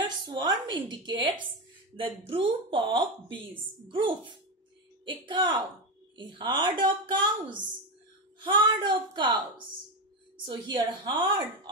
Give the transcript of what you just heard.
Swarm indicates the group of bees. Group. A cow, a herd of cows, herd of cows. So here herd.